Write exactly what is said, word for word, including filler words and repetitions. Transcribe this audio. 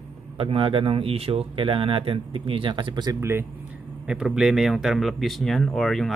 Pag mga ganong issue, kailangan natin technician kasi posible may problema yung thermal fuse niyan or yung